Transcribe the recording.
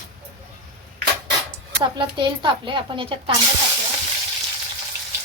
आपलं तेल तापले, आपण याच्यात कांदा टाकूया.